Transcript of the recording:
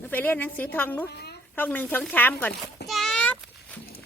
ไปเรียนหนังสือท่องดูท่องหนึ่งสองสามก่อน จับ